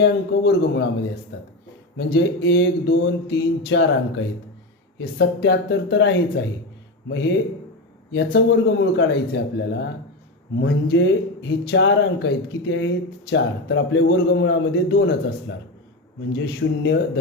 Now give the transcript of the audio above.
अंक वर्गमुळामध्ये असतात. म्हणजे 1, 2, 3, 4 अंक आहेत. हे 77 तर आहेच आहे. मग हे याचं वर्गमूळ काढायचं आहे आपल्याला. म्हणजे हे 4 अंक आहेत, किती आहेत? 4. तर आपल्या वर्गमुळामध्ये 2च असणार, म्हणजे 0.